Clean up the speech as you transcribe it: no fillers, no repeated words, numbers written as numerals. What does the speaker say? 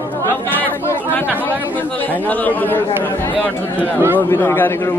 शुभ विदाई कार्यक्रम।